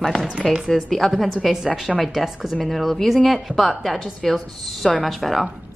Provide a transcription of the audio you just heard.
My pencil cases. The other pencil case is actually on my desk because I'm in the middle of using it, but that just feels so much better.